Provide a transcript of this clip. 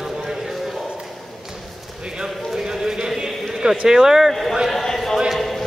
There you go. There you go. Do it again. Go, Taylor.